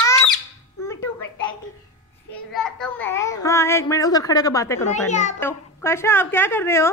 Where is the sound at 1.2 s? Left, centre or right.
Left.